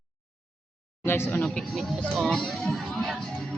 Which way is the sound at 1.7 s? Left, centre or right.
Centre.